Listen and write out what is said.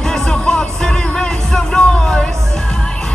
Fox City, make some noise!